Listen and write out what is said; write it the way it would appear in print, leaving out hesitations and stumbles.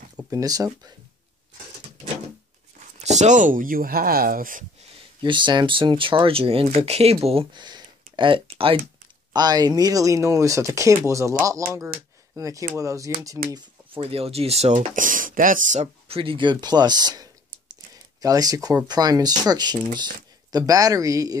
Open this up. So you have your Samsung charger and the cable. I immediately noticed that the cable is a lot longer than the cable that was given to me for the LG, so that's a pretty good plus. GalaxyCore Prime instructions. The battery